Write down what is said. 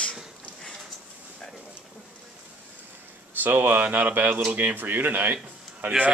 So, not a bad little game for you tonight. How do you